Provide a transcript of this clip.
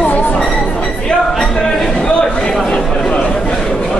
Ja, durch!